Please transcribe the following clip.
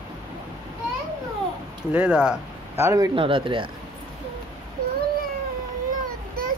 లేదా? ఆడ పెట్టినావు రాత్రి?